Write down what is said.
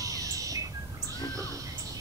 (no speech)